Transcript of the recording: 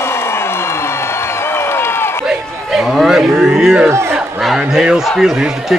All right, we're here. Ryan Hales Field. Here's the kick.